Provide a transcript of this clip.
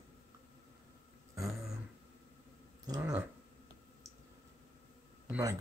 I don't know. I might.